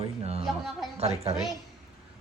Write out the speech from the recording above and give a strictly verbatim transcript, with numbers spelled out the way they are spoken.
Na Hindi ako nakain ng kare-kare.